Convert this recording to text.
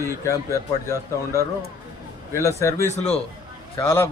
ఈ క్యాంప్ ఏర్పాటు చేస్తూ ఉన్నారు. వీళ్ళ సర్వీసులు చాలా.